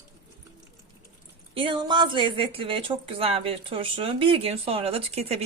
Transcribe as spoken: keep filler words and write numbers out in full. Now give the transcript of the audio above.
İnanılmaz lezzetli ve çok güzel bir turşu. Bir gün sonra da tüketebilirsiniz.